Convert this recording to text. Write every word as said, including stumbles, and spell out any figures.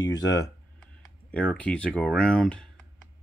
Use uh, arrow keys to go around.